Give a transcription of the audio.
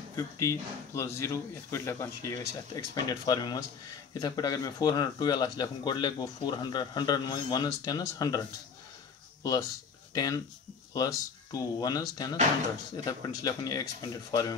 50 پٕلس 0، یِتھ پٲٹھۍ لیکھان چھِ یہِ أسۍ اَتھ ایٚکسپینڈِڈ فارمہِ منٛز۔ یِتھَے پٲٹھۍ اگر مےٚ 412 آسہِ لیکھُن، گۄڈٕ لیکھٕ بہٕ 400، 100 منٛز ones tens hundreds plus 10 plus 2 ones tens hundreds۔ یِتھَے پٲٹھۍ چھُ لیکھُن یہِ ایٚکسپینڈِڈ فارمہِ۔